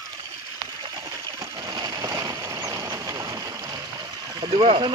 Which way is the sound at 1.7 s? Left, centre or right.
Right.